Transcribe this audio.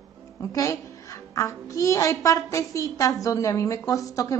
¿Ok? Aquí hay partecitas donde a mí me costó que